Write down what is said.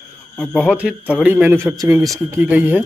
और बहुत ही तगड़ी मैन्युफैक्चरिंग इसकी की गई है।